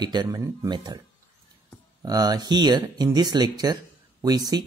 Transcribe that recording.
Determinant method. Here in this lecture we see